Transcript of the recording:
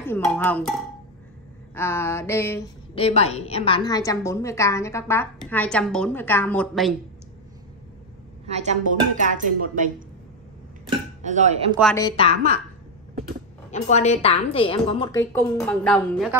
Thì màu hồng. D7 em bán 240k nhé các bác, 240k một bình, 240k trên một bình. Rồi em qua D8 ạ. Em qua D8 thì em có một cây cung bằng đồng nhé các.